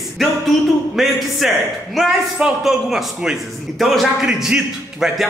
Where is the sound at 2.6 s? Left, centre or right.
Centre.